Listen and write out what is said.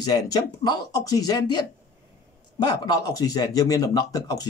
សែន។ អញ្ចឹងផ្ដល់អុកស៊ីហ្សែនទៀត បាទ ផ្ដល់អុកស៊ីហ្សែន យើងមានដំណក់ទឹកអុកស៊ី